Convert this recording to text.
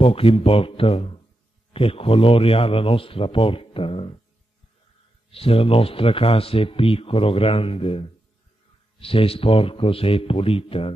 Poco importa che colore ha la nostra porta, se la nostra casa è piccola o grande, se è sporca o se è pulita.